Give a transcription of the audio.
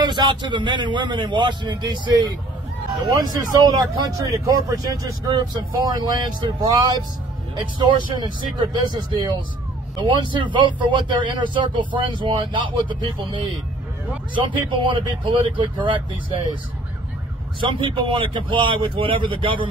Goes out to the men and women in Washington, D.C., the ones who sold our country to corporate interest groups and foreign lands through bribes, extortion, and secret business deals. The ones who vote for what their inner circle friends want, not what the people need. Some people want to be politically correct these days. Some people want to comply with whatever the government